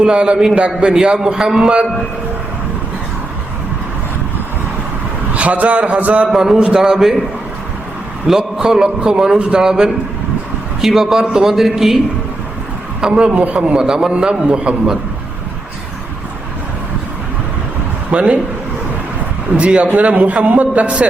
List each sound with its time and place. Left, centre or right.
0.0 s a man's voice: centre
5.3 s a man's voice: right
6.0 s a sound: right
6.2 s a man's voice: centre
8.3 s a man's voice: centre
13.0 s a man's voice: right
13.7 s a man's voice: centre
18.1 s speech: right
19.5 s a man's voice: right